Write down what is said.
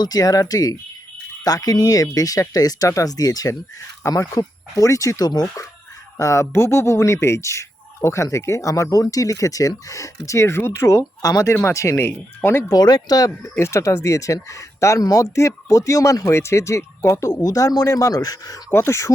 চেহারাটি তাকে নিয়ে বেশ একটা স্ট্যাটাস দিয়েছেন আমার খুব পরিচিত মুখ, বুবু বুবুনি পেজ, ওখান থেকে আমার বোনটি লিখেছেন যে রুদ্র আমাদের মাঝে নেই। অনেক বড় একটা স্ট্যাটাস দিয়েছেন, তার মধ্যে প্রতীয়মান হয়েছে যে কত উদার মনের মানুষ, কত।